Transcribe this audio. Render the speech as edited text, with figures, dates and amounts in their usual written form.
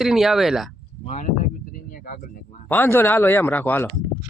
ની આવેલા. વાંધો ને, હાલો એમ રાખો, હાલો.